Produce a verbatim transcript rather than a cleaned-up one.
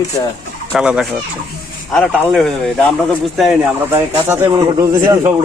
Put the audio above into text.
কালা দেখা যাচ্ছে। আরে টানলে হয়ে যাবে এটা, আমরা তো বুঝতে পারিনি, আমরা তাকে কাঁচাতে মনে করে ডোজ দিয়েছিলাম সব।